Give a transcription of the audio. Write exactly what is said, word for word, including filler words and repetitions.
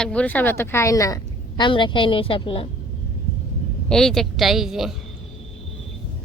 বুড়ো শাপলা তো খায় না, আমরা খাই না ওই শাপলা। এই যে একটা, এই যে।